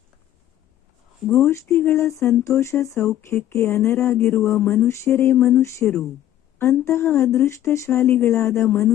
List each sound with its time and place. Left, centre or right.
1.5 s speech: left
2.0 s a sound: left
2.4 s speech: left
5.8 s speech: centre
6.6 s speech: left